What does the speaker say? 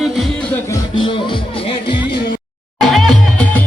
બીજ ગાડીઓ એડી.